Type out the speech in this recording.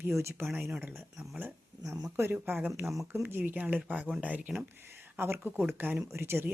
വിയോജിപ്പാണ് അതിനോടുള്ളത്. നമുക്കൊരു ഭാഗം, നമുക്കും ജീവിക്കാനുള്ളൊരു ഭാഗം ഉണ്ടായിരിക്കണം, അവർക്ക് കൊടുക്കാനും ഒരു ചെറിയ.